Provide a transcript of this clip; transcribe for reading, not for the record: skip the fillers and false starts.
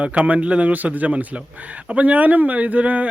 കമൻറ്റിൽ നിങ്ങൾ ശ്രദ്ധിച്ചാൽ മനസ്സിലാവും. അപ്പോൾ ഞാനും ഇതിന്